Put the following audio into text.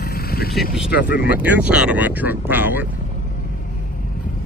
To keep the stuff in my inside of my truck powered.